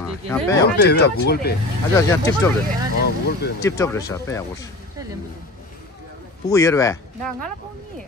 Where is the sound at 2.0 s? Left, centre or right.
Centre.